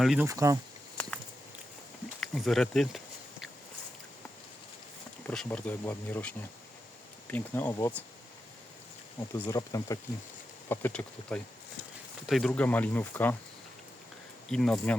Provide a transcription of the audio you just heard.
Malinówka z Rety. Proszę bardzo, jak ładnie rośnie. Piękny owoc. O, to jest raptem taki patyczek tutaj. Tutaj druga malinówka. Inna odmiana.